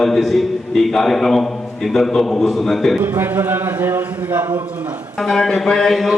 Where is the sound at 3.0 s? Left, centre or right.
Right.